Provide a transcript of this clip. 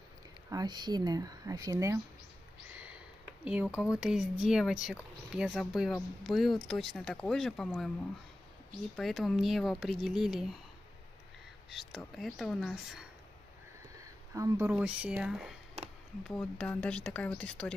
Афине. И у кого-то из девочек, я забыла, был точно такой же, по-моему. И поэтому мне его определили, что это у нас амбросия. Вот, да, даже такая вот история.